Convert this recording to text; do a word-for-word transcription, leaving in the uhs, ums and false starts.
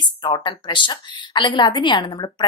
Total pressure, അല്ലെങ്കിൽ അതിനെയാണ് നമ്മൾ.